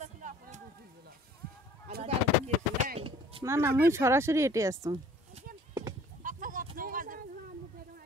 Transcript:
না না, মুই সরাসরি এটে আসছুং।